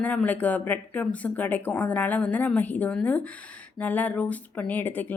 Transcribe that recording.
நம்மளுக்கு ப்ரெட் க்ரம்ஸும் கிடைக்கும். அதனால் வந்து நம்ம இதை வந்து நல்லா ரோஸ்ட் பண்ணி எடுத்துக்கலாம்.